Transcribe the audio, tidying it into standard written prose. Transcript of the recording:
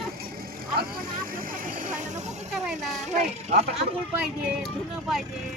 अरे पण आपलं स्वतःच व्हायला नको का करायला? होय. आता आंघोळ पाहिजे, धुणं पाहिजे.